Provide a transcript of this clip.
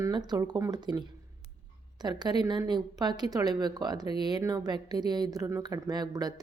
ಚೆನ್ನಾಗಿ ತೊಳ್ಕೊಂಬಿಡ್ತೀನಿ. ತರಕಾರಿನ ನೀವು ಉಪ್ಪಾಕಿ ತೊಳಿಬೇಕು, ಅದ್ರಾಗ ಏನು ಬ್ಯಾಕ್ಟೀರಿಯಾ ಇದ್ರೂ ಕಡಿಮೆ ಆಗಿಬಿಡತ್ತೆ.